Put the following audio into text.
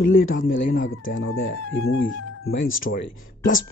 Relate ಆದಮೇಲೆ ಏನಾಗುತ್ತೆ ಅನ್ನೋದೇ ಈ movie main story. Plus.